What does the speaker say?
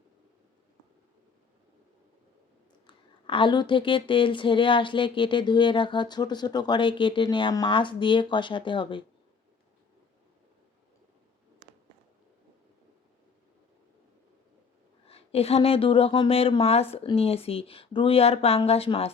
আলু থেকে তেল ছেড়ে আসলে কেটে ধুয়ে রাখা ছোট ছোট করে কেটে নেওয়া মাছ দিয়ে কষাতে হবে। এখানে দু রকমের মাছ নিয়েছি, রুই আর পাঙ্গাস মাছ।